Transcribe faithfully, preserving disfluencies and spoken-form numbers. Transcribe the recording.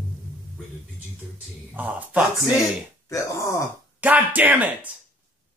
Rated P G thirteen. Oh, fuck me. That's it. That, oh. God damn it!